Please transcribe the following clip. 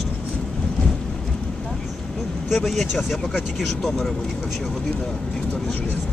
Ну, в тебе є час, я поки тільки з Житомира виїхав, ще година півтори железно.